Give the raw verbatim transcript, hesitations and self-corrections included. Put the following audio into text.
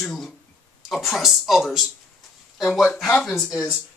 To oppress others. And what happens is